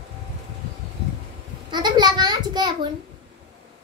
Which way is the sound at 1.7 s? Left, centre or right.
Centre.